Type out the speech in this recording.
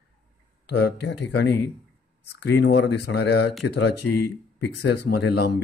तर त्या ठिकाणी स्क्रीनवर दिसणाऱ्या चित्राची पिक्सेल्समध्ये लांबी.